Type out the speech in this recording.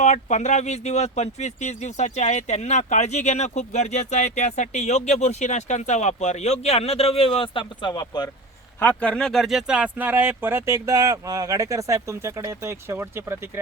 Plot 15-20 दिवस, 25-30 दिवसाचे आहे, त्यांना काळजी घेणं खूप गरजेचं आहे. त्यासाठी योग्य बुरशीनाशकांचा वापर, योग्य अन्नद्रव्य व्यवस्थापनाचा वापर हा करणं गरजेचं असणार आहे. परत एकदा गाडेकर साहेब, तुमच्याकडे येतो, एक शेवटची प्रतिक्रिया.